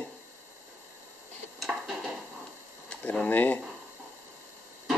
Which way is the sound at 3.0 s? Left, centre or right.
Left.